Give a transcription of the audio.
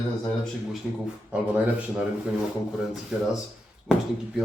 Jeden z najlepszych głośników, albo najlepszy na rynku, nie ma konkurencji teraz. Głośniki.